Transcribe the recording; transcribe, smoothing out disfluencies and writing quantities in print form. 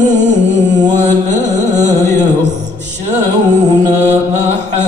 ولا يخشون أحدا.